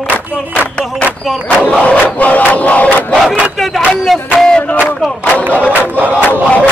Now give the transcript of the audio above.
أكبر، الله أكبر، الله أكبر، الله أكبر. ردد على الصوت أكبر. الله أكبر، الله.